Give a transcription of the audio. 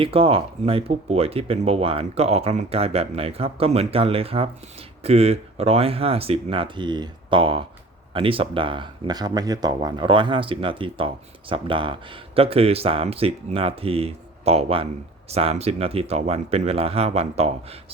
นี่ก็ในผู้ป่วยที่เป็นเบาหวานก็ออกกำลังกายแบบไหนครับ ก็เหมือนกันเลยครับ คือ 150 นาทีต่ออันนี้สัปดาห์นะครับ ไม่ใช่ต่อวัน 150 นาทีต่อสัปดาห์ ก็คือ 30 นาทีต่อวัน 30 นาทีต่อวัน เป็นเวลา 5 วันต่อ